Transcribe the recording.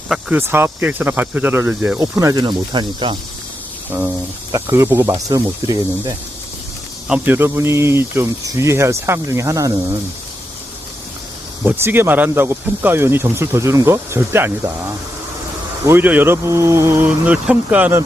딱 그 사업 계획서나 발표 자료를 이제 오픈하지는 못하니까 딱 그걸 보고 말씀을 못 드리겠는데, 아무튼 여러분이 좀 주의해야 할 사항 중에 하나는 멋지게 말한다고 평가위원이 점수를 더 주는 거 절대 아니다. 오히려 여러분을 평가하는